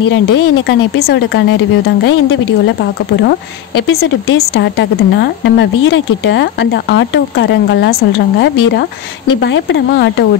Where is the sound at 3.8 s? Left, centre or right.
Left.